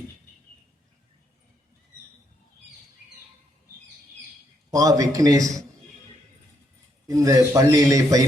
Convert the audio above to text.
பா. விக்னேஷ் இந்த பள்ளியிலே.